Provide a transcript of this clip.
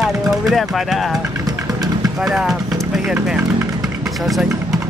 Over there by here, the man. So it's like.